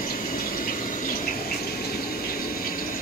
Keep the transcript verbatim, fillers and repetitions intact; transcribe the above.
(no speech)